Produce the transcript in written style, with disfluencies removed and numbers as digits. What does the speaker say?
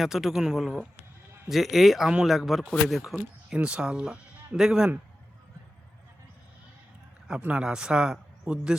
এতটুকুন বলবো যে এই আমল একবার করে দেখুন, ইনশাআল্লাহ দেখবেন আপনার আশা উদ্দেশ্য।